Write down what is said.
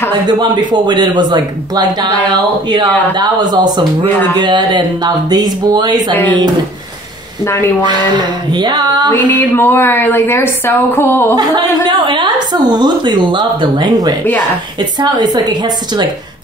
Like the one before we did was like Black Dial, you know, that was also really good. And now these boys, I mean, 91 and yeah, we need more. Like, they're so cool. I know, and I absolutely love the language. Yeah. It's like it has such a like